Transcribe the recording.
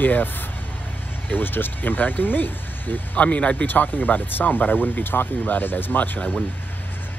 If it was just impacting me. I mean, I'd be talking about it some, but I wouldn't be talking about it as much, and I wouldn't.